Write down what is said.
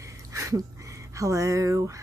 Hello.